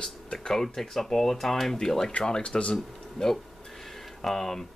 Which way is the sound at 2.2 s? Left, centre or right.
Left.